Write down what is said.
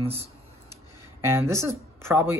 And this is probably